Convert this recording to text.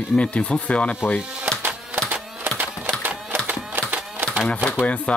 Metti in funzione, poi hai una frequenza.